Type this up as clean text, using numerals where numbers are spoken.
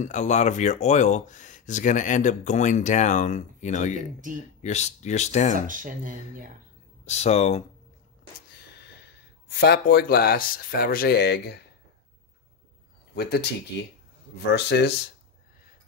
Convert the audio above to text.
A lot of your oil is going to end up going down, you know, your stem. Suction in, yeah. So, Fat Boy Glass, Fabergé Egg with the Tiki versus